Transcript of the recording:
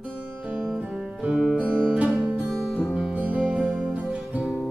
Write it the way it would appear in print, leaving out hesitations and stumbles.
(no speech)